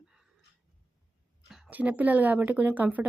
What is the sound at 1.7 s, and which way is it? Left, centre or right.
Speech, right.